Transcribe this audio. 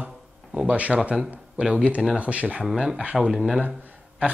مباشرة. ولو جيت ان أنا أخش الحمام أحاول ان أنا.